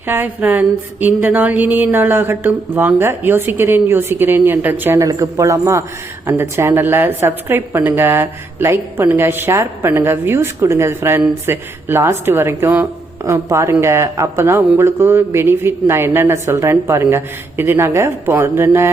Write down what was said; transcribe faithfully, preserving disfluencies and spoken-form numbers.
Hi friends, இந்த நாள் இனிய நாளாகட்டும். வாங்க, யோசிக்கிறேன் யோசிக்கிறேன் என்ற சேனலுக்கு போகலாமா? அந்த சேனலை சப்ஸ்கிரைப் பண்ணுங்கள், லைக் பண்ணுங்கள், ஷேர் பண்ணுங்கள், வியூஸ் கொடுங்க ஃப்ரெண்ட்ஸ். லாஸ்ட் வரைக்கும் அஹ், பாருங்க. அப்போ தான் உங்களுக்கும் பெனிஃபிட். நான் என்னென்ன சொல்கிறேன்னு பாருங்கள். இது நாங்கள் போன.